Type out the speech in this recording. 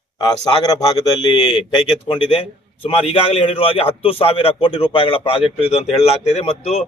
ಸಾಗರ ಭಾಗದಲ್ಲಿ ಕೈಗೆತ್ತಿಕೊಂಡಿದೆ. ಸುಮಾರು ಈಗಾಗಲೇ ಹೇಳಿರುವ ಹಾಗೆ 10,000 ಕೋಟಿ ರೂಪಾಯಿಗಳ ಪ್ರಾಜೆಕ್ಟ್ ಇದು ಅಂತ ಹೇಳಲಾಗ್ತಿದೆ. ಮತ್ತು.